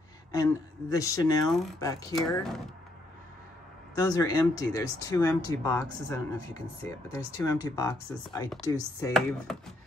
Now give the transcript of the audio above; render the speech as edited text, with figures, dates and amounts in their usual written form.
And the Chanel back here, those are empty. There's two empty boxes. I don't know if you can see it, but there's two empty boxes. I do save.